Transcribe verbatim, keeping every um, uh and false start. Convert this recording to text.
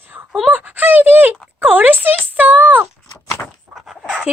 어머, 하이디, 걸을 수 있어.